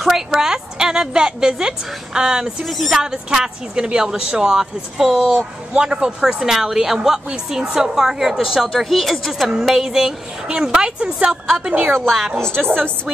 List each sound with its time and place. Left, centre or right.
0.0 s a woman's voice: centre
2.6 s speech: centre
3.0 s a woman's voice: centre
6.2 s a woman's voice: centre
11.5 s a woman's voice: right
12.4 s a woman's voice: left